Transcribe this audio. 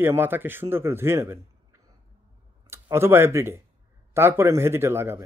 মাথাকে সুন্দর করে ধুয়ে নেবেন অথবা এভরিডে, তারপরে মেহেদিটা লাগাবেন।